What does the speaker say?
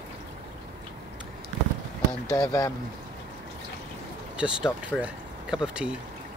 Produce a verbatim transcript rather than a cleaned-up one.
And I've um, just stopped for a cup of tea.